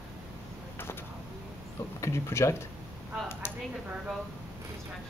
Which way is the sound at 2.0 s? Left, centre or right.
Left.